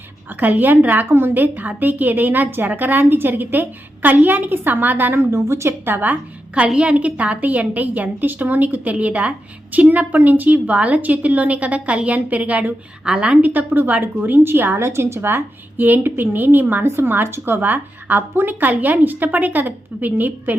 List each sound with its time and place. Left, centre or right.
0.3 s a woman's voice: right
5.3 s a woman's voice: right; by 13.5 s centre
13.5 s a woman's voice: right